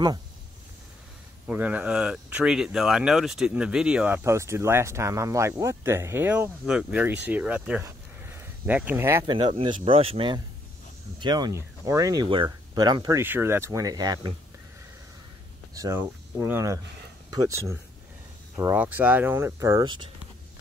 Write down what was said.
Come on. We're gonna treat it though. I noticed it in the video I posted last time. I'm like, what the hell? Look, there you see it right there. That can happen up in this brush, man. I'm telling you. Or anywhere. But I'm pretty sure that's when it happened. So we're gonna put some peroxide on it first.